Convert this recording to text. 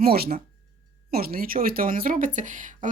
Можна. Можна, нічого від того не зробиться. Але